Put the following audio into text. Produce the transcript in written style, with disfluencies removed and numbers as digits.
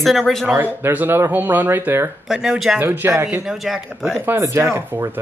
It's an original. All right, there's another home run right there. But no jacket. No jacket. I mean, no jacket. But we can find a jacket for it,